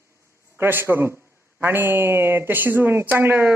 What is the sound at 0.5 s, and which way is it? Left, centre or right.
Speech, right.